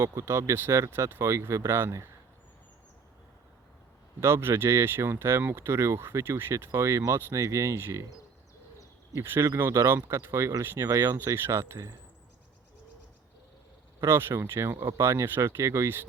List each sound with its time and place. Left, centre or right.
0.0 s speech: right
4.2 s speech: right
6.7 s speech: right
9.1 s speech: right
14.0 s speech: right